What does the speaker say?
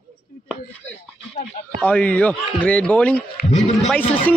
അയ്യോ, great bowling.